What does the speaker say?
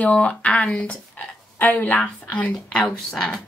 And Olaf and Elsa.